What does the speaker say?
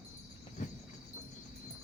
(no speech)